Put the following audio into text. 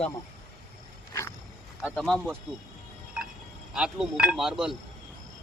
આ તમામ વસ્તુ, આટલું મોટું માર્બલ.